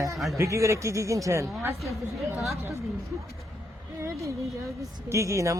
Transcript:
বিক্রি করে কি কি কিনছেন? কি কি নাম?